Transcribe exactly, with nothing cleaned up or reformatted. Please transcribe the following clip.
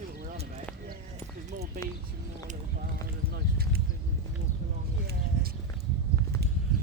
What we're on about. Yeah. There's more beach and more little bars and nice things you can walk along. Yeah.